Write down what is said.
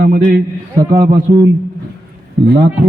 मध्ये सकाळपासून लाखो.